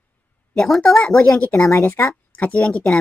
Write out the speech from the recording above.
で、本当は50円切手何枚ですか？ 80円切手何